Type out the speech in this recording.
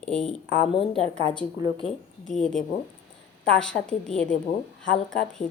এই আমন্ড আর কাজুগুলোকে দিয়ে দেব। তার সাথে দিয়ে দেব হালকা ভেজে।